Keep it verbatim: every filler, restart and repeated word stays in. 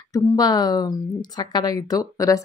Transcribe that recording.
ತುಂಬ ಸಕ್ಕತ್ತಾಗಿತ್ತು. ರಸ.